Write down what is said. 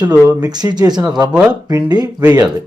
Mixie చేసిన రవ్వ పిండి వేయాలి.